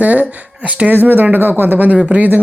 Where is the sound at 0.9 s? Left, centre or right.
Right.